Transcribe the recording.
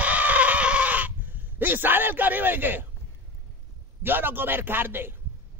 Y sale el caníbal y que yo no comer carne.